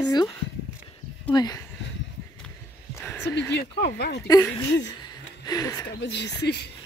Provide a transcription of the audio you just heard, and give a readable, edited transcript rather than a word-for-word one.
Viu? Ué. Subidinha covarde, que ele diz. Os cabas de Recife.